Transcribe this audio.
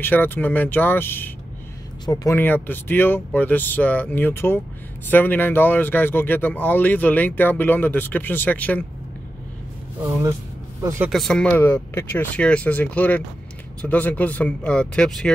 Shout out to my man Josh for pointing out this deal or this new tool. $79, guys, go get them. I'll leave the link down below in the description section. Let's look at some of the pictures here. It says included, so it does include some tips here.